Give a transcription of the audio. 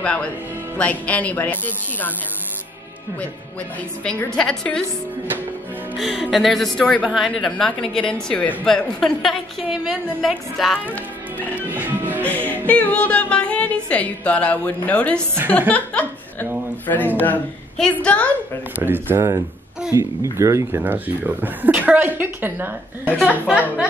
About with like anybody. I did cheat on him with these finger tattoos. And there's a story behind it. I'm not going to get into it. But when I came in the next time, he pulled up my hand. He said, "You thought I wouldn't notice?" Freddie's done. He's done? Freddie's done. You girl, you cannot see though. Girl, you cannot.